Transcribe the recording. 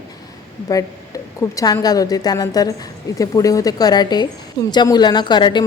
But खूप छान गात होते. त्यानंतर इथे पुढे होते कराटे. तुमच्या मुलांना कराटे.